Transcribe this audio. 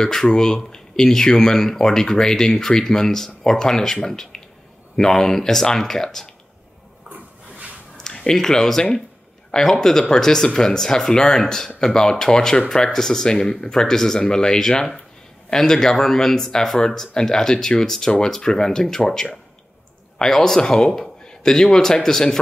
Cruel, inhuman, or degrading treatment or punishment, known as UNCAT. In closing, I hope that the participants have learned about torture practices in Malaysia and the government's efforts and attitudes towards preventing torture. I also hope that you will take this information.